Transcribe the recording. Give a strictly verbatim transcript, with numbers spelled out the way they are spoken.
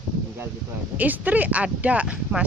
Tinggal gitu aja. Istri ada, Mas.